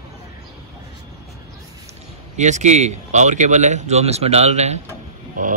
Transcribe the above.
ये इसकी power cable है जो हम इसमें डाल रहे हैं। और